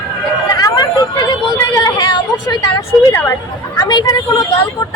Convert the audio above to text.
আমার দিক থেকে বলতে গেলে হ্যাঁ, অবশ্যই তারা সুবিধাবাদী। আমি এখানে কোনো দল করতে